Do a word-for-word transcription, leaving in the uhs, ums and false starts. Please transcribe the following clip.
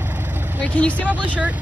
Wait, can you see my blue shirt?